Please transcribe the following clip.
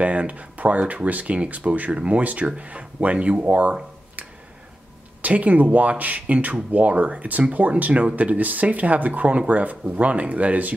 Band prior to risking exposure to moisture. When you are taking the watch into water, it's important to note that it is safe to have the chronograph running. That is, you